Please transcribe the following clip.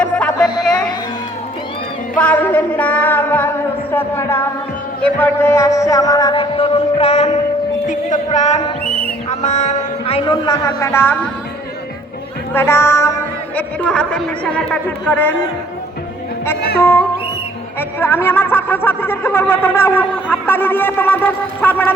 স্যারদেরকে পারলেন না আমার নুসরাত ম্যাডাম। এ পর্যায়ে আসছে আমার আর এক তরুণ প্রাণ, উদ্দীপ্ত প্রাণ, আমার আইনুন নাহার ম্যাডাম। ম্যাডাম, একটু হাতের নিশানাটা ঠিক করেন একটু একটু। আমি আমার ছাত্রছাত্রীদেরকে বলবো, তোমরা হাততালি দিয়ে তোমাদের স্যার ম্যাডাম।